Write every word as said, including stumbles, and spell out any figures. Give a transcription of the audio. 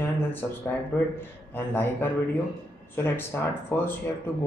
Then subscribe to it and like our video. So let's start. First you have to go.